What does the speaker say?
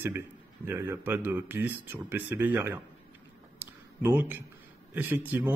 Il n'y a pas de piste sur le PCB, il n'y a rien. Donc, effectivement,